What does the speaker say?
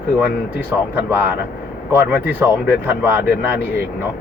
คือวันที่2ธันวานะ ก่อนวันที่2เดือนธันวาเดือนหน้านี้เองเนาะ